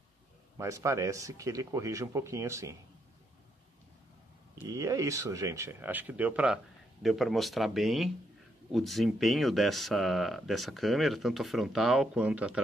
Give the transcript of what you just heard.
Mas parece que ele corrige um pouquinho sim. E é isso, gente. Acho que deu para mostrar bem o desempenho dessa câmera, tanto a frontal quanto a